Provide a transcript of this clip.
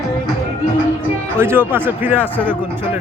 ওই যে ও পাশে ফিরে আসছে দেখুন চলে।